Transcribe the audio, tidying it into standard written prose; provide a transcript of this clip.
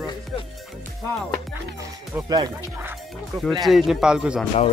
त्यो चाहिँ नेपालको झन्डा हो।